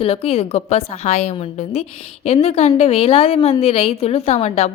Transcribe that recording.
ఇది గొప్ప సహాయం ఉంటుంది. ఎందుకంటే వేలాది మంది రైతులు తమ డబ్బు.